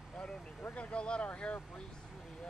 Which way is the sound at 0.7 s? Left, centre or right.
Left.